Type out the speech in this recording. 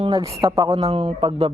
Nag-stop ako ng pagbablog.